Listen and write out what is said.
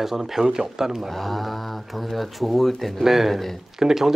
배울 게 없다는 말을 합니다. 아, 경제가 좋을 때는. 네. 네네. 근데 경제